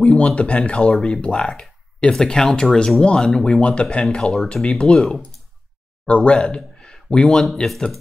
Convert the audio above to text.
We want the pen color to be black. If the counter is 1, we want the pen color to be blue or red. We want, if the